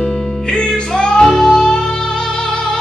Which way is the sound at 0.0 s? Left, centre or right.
Centre.